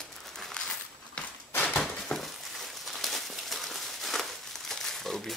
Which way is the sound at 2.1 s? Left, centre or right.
Left.